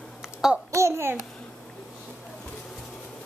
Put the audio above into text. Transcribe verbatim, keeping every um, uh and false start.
Oh, and him.